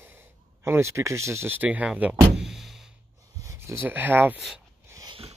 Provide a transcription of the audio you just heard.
How many speakers does this thing have, though? Does it have?